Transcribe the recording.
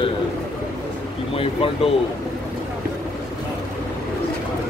Kii mooy Valdo.